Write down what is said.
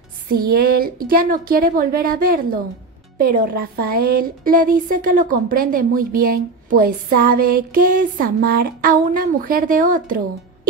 si él ya no quiere volver a verlo. Pero Rafael le dice que lo comprende muy bien, pues sabe qué es amar a una mujer de otro.